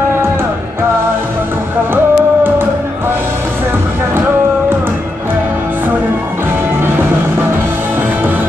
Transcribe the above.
Cai quando o calor vem, sempre que a noite vem, sonha comigo.